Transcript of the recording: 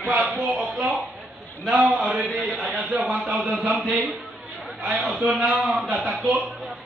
4 o'clock. Now already I rasa 1,000 something. I also now dah takut.